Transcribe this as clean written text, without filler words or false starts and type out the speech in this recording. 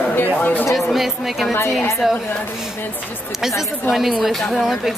Just missed making the team, so it's disappointing with the Olympics.